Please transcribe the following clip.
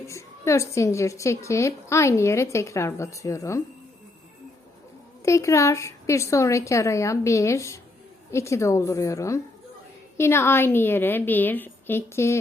3, 4 zincir çekip aynı yere tekrar batıyorum. Tekrar bir sonraki araya 1, 2 dolduruyorum. Yine aynı yere 1, 2,